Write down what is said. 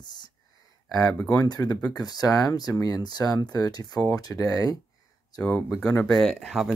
We're going through the book of Psalms and we're in Psalm 34 today. So we're going to be having